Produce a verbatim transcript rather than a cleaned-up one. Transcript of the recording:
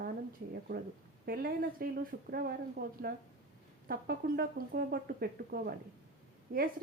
స్నానం చేయకూడదు. పెళ్ళైన స్త్రీలు శుక్రవారం రోజున తప్పకుండా కుంకుమ బొట్టు పెట్టుకోవాలి. ఏ.